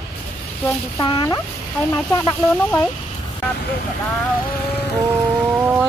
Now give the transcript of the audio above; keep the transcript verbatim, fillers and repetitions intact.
ជើងពិសាណាហើយម៉ែចាស់ដាក់លើនោះហីអូយ។